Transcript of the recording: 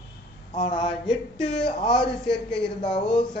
ஆனால் 8 6 சேர்க்கை இருந்தாவோ.